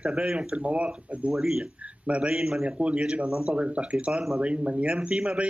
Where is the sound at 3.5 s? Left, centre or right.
Right.